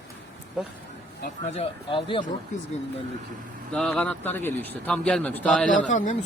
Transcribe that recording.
Bak. Atmaca aldı ya bunu. Çok kızgın bendeki. Daha kanatları geliyor işte. Tam gelmemiş. Daha elleme. Takla atan değil mi?